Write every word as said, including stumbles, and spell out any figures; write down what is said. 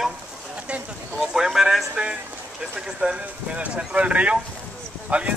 Como pueden ver este, este que está en el, en el centro del río, alguien